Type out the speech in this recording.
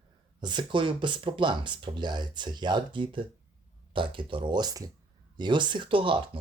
з якою без проблем справляються як діти, так і дорослі, і усі, хто гарно.